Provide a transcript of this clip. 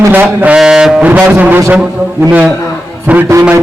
ഒരുപാട് സന്തോഷം. ഇന്ന് ഫുൾ ടീമായി.